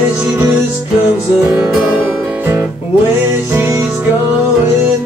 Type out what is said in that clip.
She just comes and goes. Where she's going.